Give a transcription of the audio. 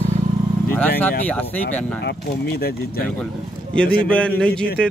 महाराज साहब की याद से ही पहनना है। आपको उम्मीद है जीत जाएंगे? बिल्कुल बिल्कुल। यदि वह नहीं जीते।